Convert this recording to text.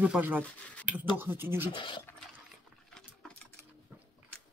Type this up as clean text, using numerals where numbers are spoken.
Пожрать. Сдохнуть и не жить.